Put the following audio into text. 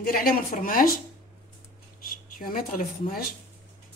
ندير عليهم ال fromage. Je vais mettre le fromage.